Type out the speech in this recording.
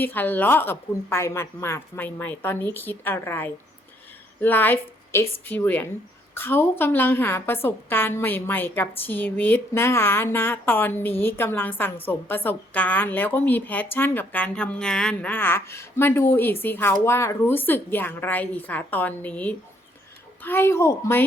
ทะเลาะกับคุณไปหมาดๆใหม่ๆ ตอนนี้คิดอะไร Life Experience เขากำลังหาประสบการณ์ใหม่ๆ กับชีวิตนะคะณตอนนี้กำลังสั่งสมประสบการณ์ แล้วก็มีpassion กับการทำงานนะคะ มาดูอีกสิคะว่ารู้สึกอย่างไรอีกคะตอนนี้ ไพ่หกไม้